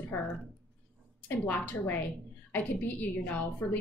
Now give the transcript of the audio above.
Her and blocked her way. I could beat you, you know, for leaving.